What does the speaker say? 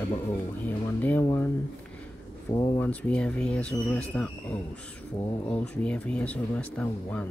Double O. Here one, there one. 4 ones we have here, so the rest are O's. 4 O's we have here, so the rest are 1.